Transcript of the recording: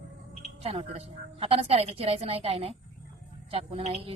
छान वाटते तसे. हातानंच करायचं, चिरायचं नाही, काय नाही, चाकून नाही.